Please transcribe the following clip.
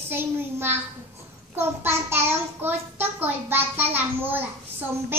Soy muy majo, con pantalón corto, corbata a la moda, sombrero.